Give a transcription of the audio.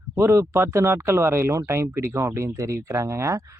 ஒரு 10 நாட்கள் வரையிலும் டைம் பிடிக்கும் அப்படின்னு தெரிவிக்கிறாங்கங்க.